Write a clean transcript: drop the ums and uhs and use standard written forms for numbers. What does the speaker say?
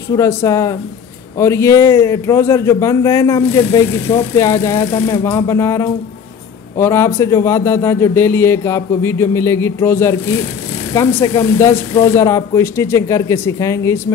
खूबसूरत सा। और ये ट्राउज़र जो बन रहे हैं ना, अमजद भाई की शॉप पे आज आया था, मैं वहाँ बना रहा हूँ। और आपसे जो वादा था, जो डेली एक आपको वीडियो मिलेगी ट्राउज़र की, कम से कम 10 ट्राउज़र आपको स्टिचिंग करके सिखाएंगे। इसमें।